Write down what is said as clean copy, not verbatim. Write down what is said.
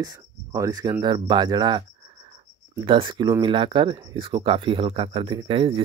और इसके अंदर बाजरा 10 किलो मिलाकर इसको काफ़ी हल्का कर देंगे गाइस।